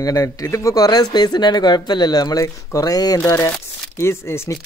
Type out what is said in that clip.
ഇതിപ്പോൾ കുറേ സ്പേസ് ഉണ്ടായാലും കുഴപ്പമില്ലല്ലോ. നമ്മൾ കുറേ എന്താ പറയുക, ഈ